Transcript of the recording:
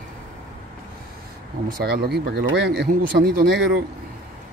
Vamos a sacarlo aquí para que lo vean. Es un gusanito negro.